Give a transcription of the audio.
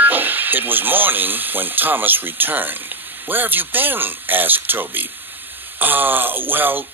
It was morning when Thomas returned. "Where have you been?" asked Toby. Well,